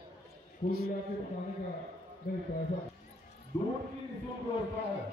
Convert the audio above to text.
कुल मिला के बताने का नहीं पैसा। दूध की निःशुल्क व्यवस्था है।